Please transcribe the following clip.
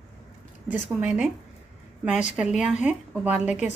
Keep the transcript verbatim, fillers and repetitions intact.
जिसको मैंने मैश कर लिया है। उबाल लेके।